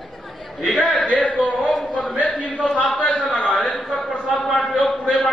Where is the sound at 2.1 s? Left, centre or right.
Left.